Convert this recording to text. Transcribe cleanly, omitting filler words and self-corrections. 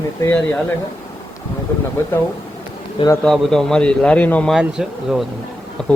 તૈયારી હાલે છે, હું તમને બતાવું. પહેલાં તો આ બધો મારી લારીનો માલ છે, જોવો તમે આખું.